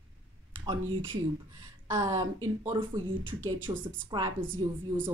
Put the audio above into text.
on YouTube in order for you to get your subscribers, your views, or